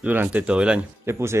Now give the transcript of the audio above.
durante todo el año. Le puse